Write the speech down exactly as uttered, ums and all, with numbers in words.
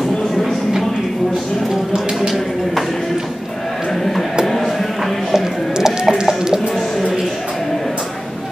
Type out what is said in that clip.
As well as raising money for several military organizations and won the Gold Nomination for this year's Religious Service Award.